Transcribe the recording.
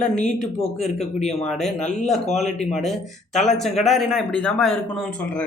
நீட்டு போக்கு இருக்கக்கூடிய மாடு, நல்ல குவாலிட்டி மாடு. தலைச்சங்கடாரினா இப்படி தான்பா இருக்கணும்னு சொல்கிற.